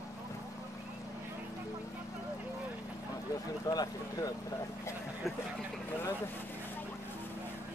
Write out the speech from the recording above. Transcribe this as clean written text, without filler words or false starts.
Yo soy toda la gente de atrás.